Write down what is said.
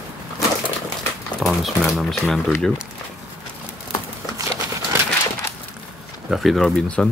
Tahun 96-97. David Robinson.